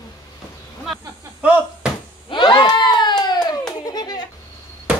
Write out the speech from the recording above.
Hop!